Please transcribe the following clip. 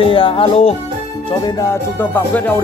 Thì alo cho bên trung tâm Phạm Quyết.